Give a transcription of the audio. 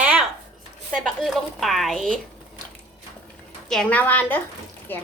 แล้วใส่บักอื้อลงไป แกงนาวานเด้อแกง